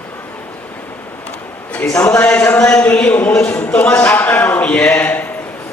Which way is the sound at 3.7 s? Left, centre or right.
Centre.